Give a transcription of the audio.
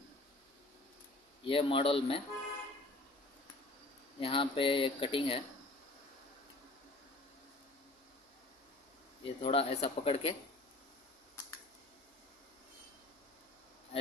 ये मॉडल में यहाँ पे एक कटिंग है, ये थोड़ा ऐसा पकड़ के।